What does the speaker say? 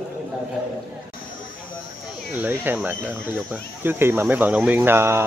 Lễ khai mạc đại hội thể dục trước khi mà mấy vận động viên.